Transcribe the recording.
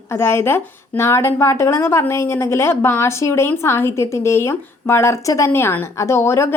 അതായത് നാടൻ പാട്ടുകളെന്ന് പറഞ്ഞു കഴിഞ്ഞിട്ടുണ്ടെങ്കിൽ ഭാഷയുടെയും സാഹിത്യത്തിന്റെയും വളർച്ച തന്നെയാണ്. അത് ഓരോ.